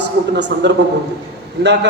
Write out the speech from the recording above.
చేసుకుంటున్న సందర్భం ఉంది. ఇందాక.